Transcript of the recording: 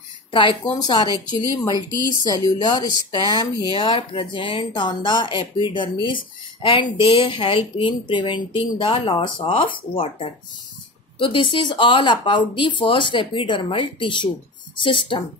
Trichomes are actually multicellular stem hair present on the epidermis and they help in preventing the loss of water. So this is all about the first epidermal tissue system.